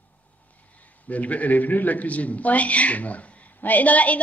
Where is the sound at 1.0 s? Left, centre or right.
Left.